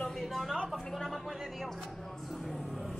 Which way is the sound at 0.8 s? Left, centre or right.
Centre.